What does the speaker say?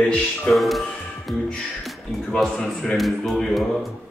5, 4, 3, inkübasyon süremiz doluyor.